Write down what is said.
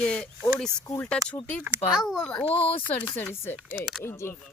ওর স্কুলটা ছুটি, ও sorry sorry sorry, এই যে।